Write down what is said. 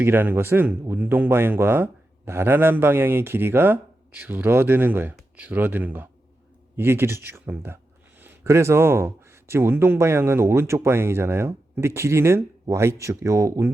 이라는 것은 운동 방향과 나란한 방향의 길이가 줄어드는 거예요. 줄어드는 거. 이게 길이 수축 겁니다. 그래서 지금 운동 방향은 오른쪽 방향이잖아요. 근데 길이는 Y축, 요